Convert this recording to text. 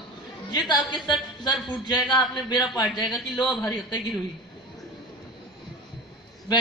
ये तो आपके सर फूट जाएगा, आपने बेरा पाट जाएगा कि लोहा भारी होता है कि रुई।